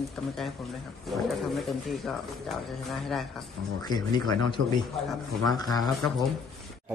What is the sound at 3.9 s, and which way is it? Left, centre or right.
Speech, centre.